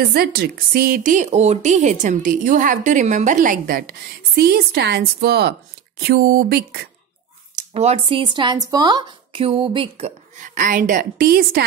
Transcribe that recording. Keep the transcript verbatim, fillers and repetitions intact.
Is a trick. C T O T H M T. You have to remember like that. C stands for cubic. What C stands for? Cubic. And T stands